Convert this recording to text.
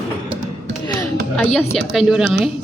Ayah siapkan diorang eh.